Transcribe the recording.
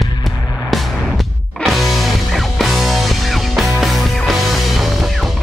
(no speech)